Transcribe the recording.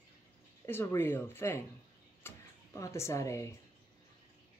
is a real thing. Bought this at a